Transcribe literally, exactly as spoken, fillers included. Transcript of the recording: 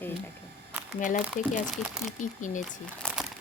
এই দেখেন মেলা থেকে আজকে কি কি কিনেছি।